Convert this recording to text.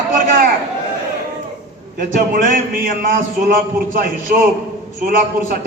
वर करा. त्याच्यामुळे मी यांना सोलापूरचा हिशोब सोलापूरसाठी.